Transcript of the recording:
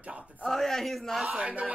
Oh yeah, he's nice on that.